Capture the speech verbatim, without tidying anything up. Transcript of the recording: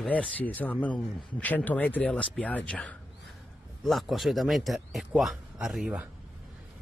Versi, insomma, almeno un cento metri alla spiaggia. L'acqua solitamente è qua, arriva.